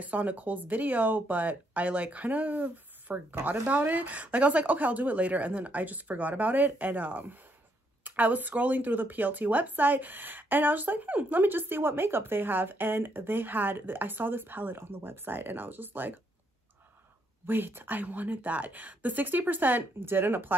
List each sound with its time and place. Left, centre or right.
0.0 s a woman's voice: right
17.5 s speech: right